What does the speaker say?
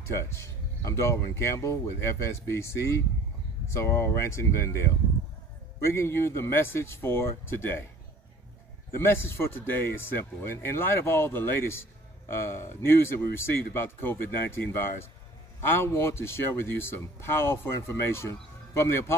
Touch. I'm Darwin Campbell with FSBC, Saguaro Ranch in Glendale, bringing you the message for today. The message for today is simple. In light of all the latest news that we received about the COVID-19 virus, I want to share with you some powerful information from the